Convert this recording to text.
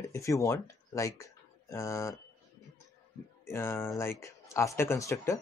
If you want, like after constructor.